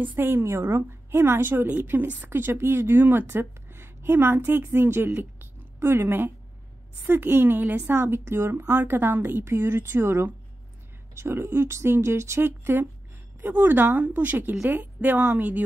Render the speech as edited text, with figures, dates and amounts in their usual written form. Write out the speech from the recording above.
Sevmiyorum. Hemen şöyle ipimi sıkıca bir düğüm atıp hemen tek zincirlik bölüme sık iğne ile sabitliyorum. Arkadan da ipi yürütüyorum. Şöyle 3 zincir çektim ve buradan bu şekilde devam ediyorum.